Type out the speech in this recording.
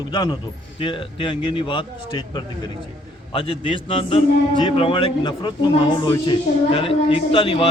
યોગદાન હતું તે અંગેની વાત સ્ટેજ પરથી કરી છે. આજે દેશના અંદર જે પ્રમાણે એક નફરતનો માહોલ હોય છે, ત્યારે એકતાની વાત.